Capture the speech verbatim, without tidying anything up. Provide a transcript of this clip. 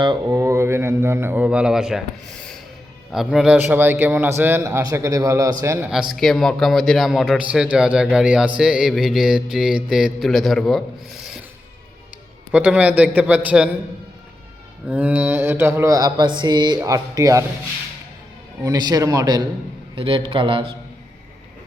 ও অভিনন্দন ও ভালোবাসা। আপনারা সবাই কেমন আছেন? আশা করি ভালো আছেন। আজকে মক্কা মদিনা মোটরসে যা যা গাড়ি আছে এই ভিডিওটিতে তুলে ধরব। প্রথমে দেখতে পাচ্ছেন, এটা হলো অ্যাপাচি আরটিআর, উনিশের model, red colour.